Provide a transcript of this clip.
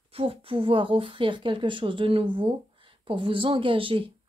pour pouvoir offrir quelque chose de nouveau, pour vous engager.